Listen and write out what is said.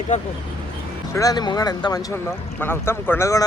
చూడండి ముంగడ ఎంత మంచిగా ఉందో. మన మొత్తం కొండలు.